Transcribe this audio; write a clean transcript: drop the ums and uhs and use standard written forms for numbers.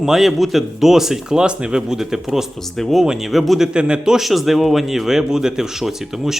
Має бути досить класний, ви будете просто здивовані. Ви будете не то, що здивовані, ви будете в шоці, тому що.